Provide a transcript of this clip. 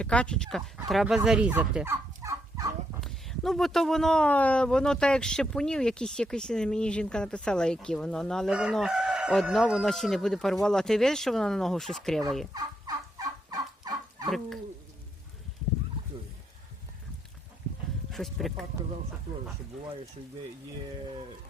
Качечка треба зарізати. Ну, бо то воно так як шипунів, якісь мені жінка написала, які воно, ну, але воно одно, воно ще не буде парувало. А ти видиш, що воно на ногу щось криває? Ну, Щось Папа казав, що теж, що буває, що є.